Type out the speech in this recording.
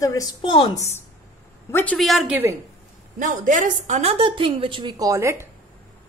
The response which we are giving. Now there is another thing which we call it.